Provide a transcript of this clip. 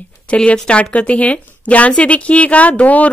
चलिए अब स्टार्ट करते हैं। ध्यान से देखिएगा, दो।